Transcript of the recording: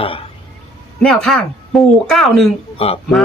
แนวทางปู่91 ปู